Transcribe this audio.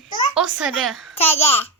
O sarı. Sarı.